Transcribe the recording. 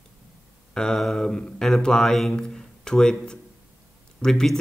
and applying to it repeated.